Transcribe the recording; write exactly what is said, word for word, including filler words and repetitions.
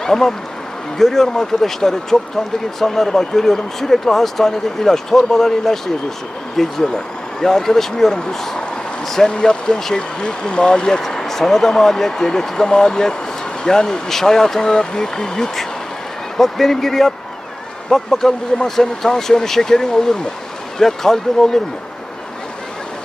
Ama görüyorum arkadaşları, çok tanıdık insanlar var, görüyorum sürekli hastanede ilaç, torbalar ilaçla geziyorsun, geziyorlar. Ya arkadaşım diyorum, bu senin yaptığın şey büyük bir maliyet, sana da maliyet, devlete de maliyet. Yani iş hayatına da büyük bir yük. Bak benim gibi yap. Bak bakalım bu zaman senin tansiyonun, şekerin olur mu? Ve kalbin olur mu?